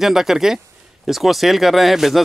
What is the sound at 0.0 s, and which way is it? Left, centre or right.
Speech, centre.